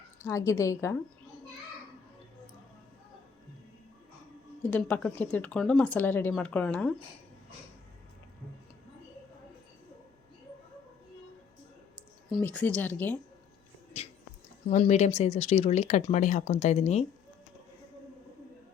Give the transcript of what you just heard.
ಆಗಿದೆ. ಈಗ ಇದನ್ನು ಪಕ್ಕಕ್ಕೆ ಎತ್ತಿಟ್ಕೊಂಡು ಮಸಾಲೆ ರೆಡಿ ಮಾಡ್ಕೊಳ್ಳೋಣ. ಮಿಕ್ಸಿ ಜಾರ್ಗೆ ಒಂದು ಮೀಡಿಯಮ್ ಸೈಜಷ್ಟು ಈರುಳ್ಳಿ ಕಟ್ ಮಾಡಿ ಹಾಕ್ಕೊತಾ ಇದ್ದೀನಿ.